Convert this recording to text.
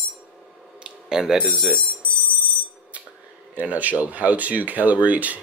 And that is it. In a nutshell, how to calibrate